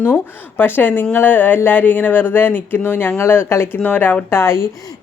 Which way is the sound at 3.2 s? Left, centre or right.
Left.